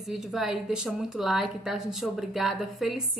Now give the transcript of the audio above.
Vídeo vai, deixa muito like, tá, gente? Obrigada, felicidade.